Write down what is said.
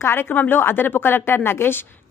కార్యక్రమంలో అదనపు కలెక్టర్ నగేష్,